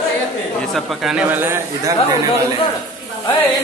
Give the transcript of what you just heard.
ये सब पकाने वाले हैं, इधर देने वाले हैं।